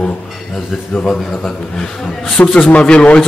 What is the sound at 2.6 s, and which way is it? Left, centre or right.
Speech, left.